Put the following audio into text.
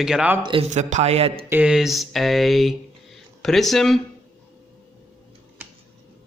Figure out if the paillette is a prism.